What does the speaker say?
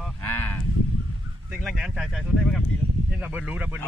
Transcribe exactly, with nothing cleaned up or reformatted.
อ่า ซึ่งหลังจากนั้นจ่ายจ่ายสุดได้ไหมครับทีนี่ระเบิดรู้ระเบิด